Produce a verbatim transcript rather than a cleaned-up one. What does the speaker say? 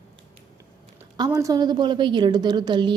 அவன் சொன்னது போலவே இரண்டு தெரு தள்ளி.